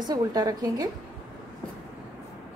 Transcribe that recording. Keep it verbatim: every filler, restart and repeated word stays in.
से उल्टा रखेंगे।